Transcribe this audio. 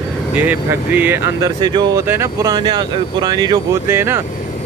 ये है फैक्ट्री, ये अंदर से जो होता है ना पुरानी जो बोतलें हैं ना,